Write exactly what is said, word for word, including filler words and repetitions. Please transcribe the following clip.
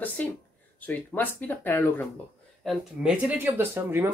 The same. So it must be the parallelogram law. And majority of the sum, remember.